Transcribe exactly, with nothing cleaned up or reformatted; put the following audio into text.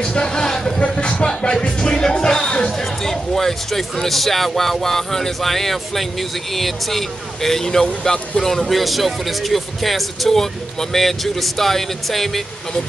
To hide the perfect spot right between the thighs. It's D-Boy, straight from the Chi, Wild Wild Hunters. I am Flank Music E N T, and you know, we about to put on a real show for this Cure for Cancer tour. My man Judah Star Entertainment. I'm gonna